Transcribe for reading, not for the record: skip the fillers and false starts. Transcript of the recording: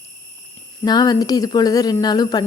நான் வந்துட்டு இது போல் தான் 2 நாளும்.